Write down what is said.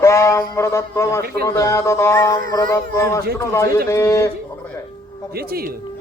అమృతత్వమశ్నుతే తతామృతత్వమశ్నుత ఇతి.